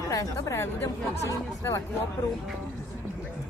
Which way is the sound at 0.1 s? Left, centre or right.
Left.